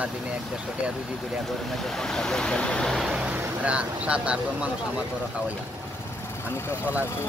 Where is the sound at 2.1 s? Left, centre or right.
Centre.